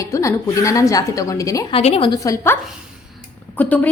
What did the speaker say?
ಇತ್ತು, ನಾನು ಪುದೀನ ಜಾಸ್ತಿ ತೊಗೊಂಡಿದ್ದೀನಿ. ಹಾಗೆಯೇ ಒಂದು ಸ್ವಲ್ಪ ಕೊತ್ತಂಬರಿ.